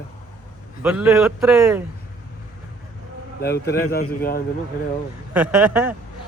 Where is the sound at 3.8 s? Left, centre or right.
Left.